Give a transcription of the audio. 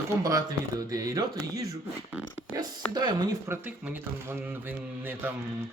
Такому багато відео, де я і льоту, і їжджу. Я сідаю, мені впритик, мені там вони не там.